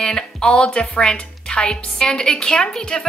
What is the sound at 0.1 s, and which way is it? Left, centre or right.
A woman's voice, left.